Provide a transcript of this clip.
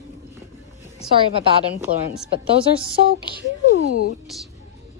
Sorry, I'm a bad influence, but those are so cute.